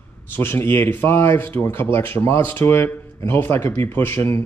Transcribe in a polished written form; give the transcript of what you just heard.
Switching to E85, doing a couple extra mods to it, and hopefully I could be pushing